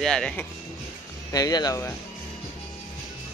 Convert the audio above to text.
आ रहे हैं, मैं भी चलाऊंगा।